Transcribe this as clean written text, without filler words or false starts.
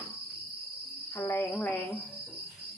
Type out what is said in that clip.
แรงแรง